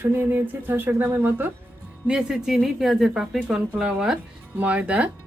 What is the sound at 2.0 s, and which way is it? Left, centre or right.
Speech, centre.